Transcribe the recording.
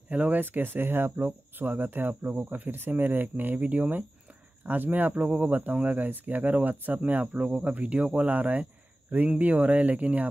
Hello guys, कैसे हैं आप लोग। स्वागत है आप लोगों का फिर से मेरे एक नए वीडियो में। आज मैं आप लोगों को बताऊंगा गाइस कि अगर व्हाट्सएप में आप लोगों का वीडियो कॉल आ रहा है, रिंग भी हो रहा है, लेकिन यहाँ